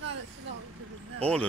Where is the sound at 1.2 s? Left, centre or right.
Centre.